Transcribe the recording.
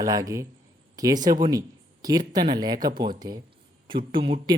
అలాగే కేశవుని కీర్తన లేకపోతే చుట్టుముట్టిన.